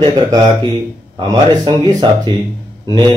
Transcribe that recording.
देकर कहा कि हमारे संगी साथी ने।